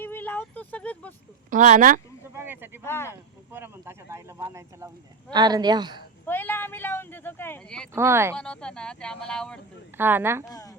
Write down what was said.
TV लावतो, सगळेच बसतो. हा ना. तुमचं बघायसाठी भांडण, मग पोरं म्हणतात अशा आईला बांधायचं लावून द्या. अरे द्या. पहिला आम्ही लावून देतो काय. म्हणजे होय. बनवता ना ते आम्हाला आवडतं. हा ना.